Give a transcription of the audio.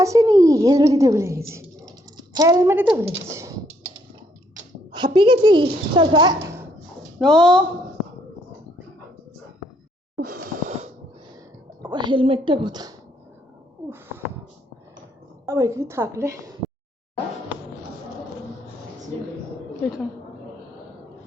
আসেনি, হেলমেট দিতে ভুলে গেছি, হেলমেট দিতে ভুলে গেছি, হাঁপিয়ে গেছি। চল নো, আবার হেলমেটটা কোথায়? আবার এখানে থাকলে এখানে।